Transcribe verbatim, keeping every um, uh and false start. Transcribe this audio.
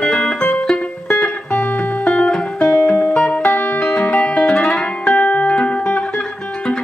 (no speech)